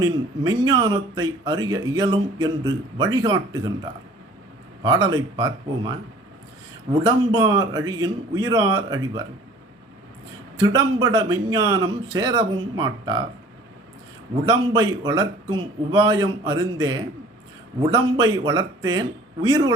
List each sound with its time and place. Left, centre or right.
0.7 s speech: centre
4.8 s speech: centre
10.6 s speech: centre
14.4 s speech: centre